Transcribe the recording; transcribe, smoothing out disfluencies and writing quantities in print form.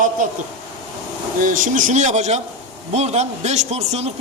Rahatlattık. Şimdi şunu yapacağım. Buradan 5 porsiyonluk.